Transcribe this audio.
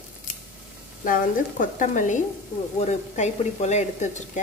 நான் வந்து கொத்தமல்லி ஒரு கைப்பிடி போல் எடுத்து வச்சுருக்கேன்.